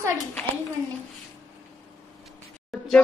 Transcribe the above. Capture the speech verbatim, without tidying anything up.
Sorry, elephant नहीं। बच्चे।